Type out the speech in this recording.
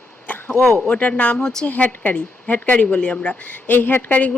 ওটার নাম হচ্ছে হ্যাটকারি, হ্যাটকারি বলি আমরা। এই হ্যাটকারিগুলো।